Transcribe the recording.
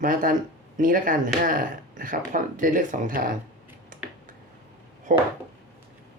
มาตอนนี้แล้วกัน5นะครับ เพราะจะเลือก2ทาง6